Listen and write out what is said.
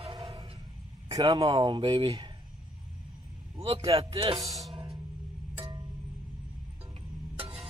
Come on, baby. Look at this.